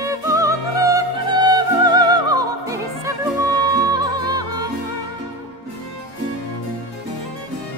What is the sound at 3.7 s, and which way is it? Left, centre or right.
Music, centre.